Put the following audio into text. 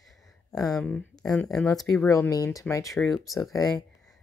And let's be real mean to my troops, okay?